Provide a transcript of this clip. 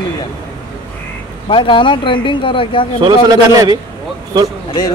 भाई गाना ट्रेंडिंग कर रहा है, क्या कहना? सोलो सोलो कर ले अभी। अरे।